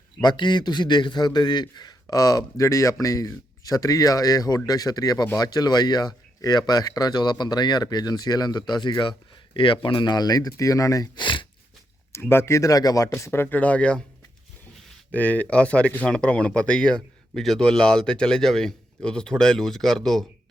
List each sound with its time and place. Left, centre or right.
0.2 s a man's voice: left
10.0 s a man's voice: left
12.1 s speech: left
13.4 s speech: left
15.1 s speech: left; by 20.2 s centre